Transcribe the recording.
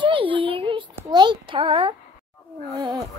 Years later.